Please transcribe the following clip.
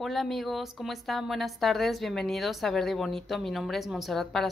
Hola amigos, ¿cómo están? Buenas tardes, bienvenidos a Verde y Bonito. Mi nombre es Montserrat.